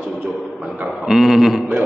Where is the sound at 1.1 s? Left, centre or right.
Centre.